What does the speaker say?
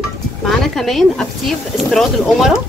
معانا كمان اكتيف استيراد الأمراء.